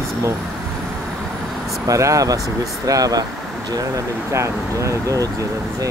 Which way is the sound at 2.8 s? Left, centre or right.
Right.